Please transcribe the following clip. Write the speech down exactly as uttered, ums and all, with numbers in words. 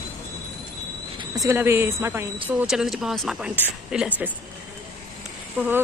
ଆସିଗଲା ଏବେ smart point. Show ଚାଲନ୍ତୁ ଯିବା smart point, Reliance fresh. ଓହୋ।